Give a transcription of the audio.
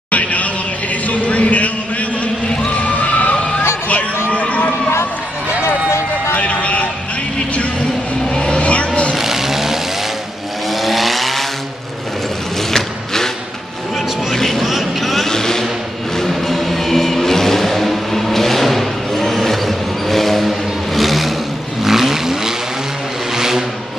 Right now on Hazel Green, Alabama. Firefighter. Ready to rock. 92 Parts. WoodsBuggy.com.